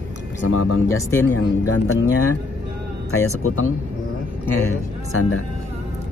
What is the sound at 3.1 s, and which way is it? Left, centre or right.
Speech, left.